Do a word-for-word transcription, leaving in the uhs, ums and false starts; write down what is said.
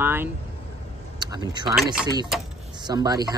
I've been trying to see if somebody has.